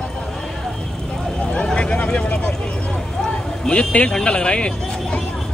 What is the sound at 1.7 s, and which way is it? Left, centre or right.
Speech, left.